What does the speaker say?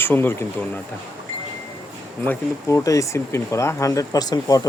সুন্দর কিন্তু ওড়নাটা, ওড়না কিন্তু পুরোটাই স্ক্রিন প্রিন্ট করা, 100% কটন।